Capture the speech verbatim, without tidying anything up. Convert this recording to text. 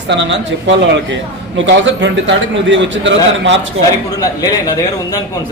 ఇస్తానని చెప్పాలి వాళ్ళకి. నువ్వు కావాల్సిన ట్వంటీ థర్డ్కి నువ్వు ది- వచ్చిన తర్వాత దాన్ని మార్చుకో. సార్, ఇప్పుడు నా- లేలే, నా దగ్గర ఉందనుకోండి.